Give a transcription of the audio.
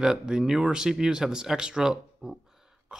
That the newer CPUs have this extra